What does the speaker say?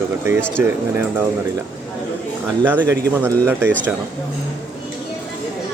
Taste എങ്ങനെയാണ് ഉണ്ടാവുമെന്നറിയില്ല. അല്ലാതെ കഴിക്കുമ്പോൾ നല്ല ടേസ്റ്റാണ്.